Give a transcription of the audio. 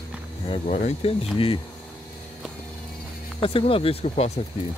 Agora eu entendi. É a segunda vez que eu faço aqui.